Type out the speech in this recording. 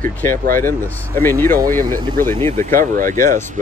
Could camp right in this. I mean, you don't even really need the cover, I guess, but.